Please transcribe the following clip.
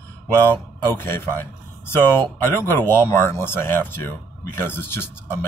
Well, okay, fine. So I don't go to Walmart unless I have to, because it's just a